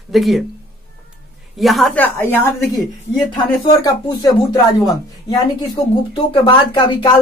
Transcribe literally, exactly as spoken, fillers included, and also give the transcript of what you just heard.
देखिए यहां से यहां से देखिए ये थानेश्वर का पुष्यभूत राजवंश, यानी कि इसको गुप्तों के बाद का भी काल।